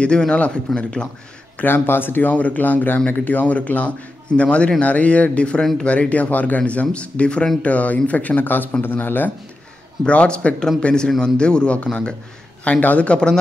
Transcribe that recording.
எது வேணாலும் அஃபெக்ட் பண்ணியிருக்கலாம். கிராம் பாசிட்டிவாகவும் இருக்கலாம், கிராம் நெகட்டிவாகவும் இருக்கலாம். இந்த மாதிரி நிறைய different variety of organisms different இன்ஃபெக்ஷனை cos பண்ணுறதுனால broad spectrum penicillin வந்து உருவாக்குனாங்க. அண்ட் அதுக்கப்புறம் தான்.